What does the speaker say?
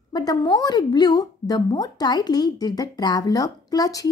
But the more it blew, the more tightly did the traveler clutch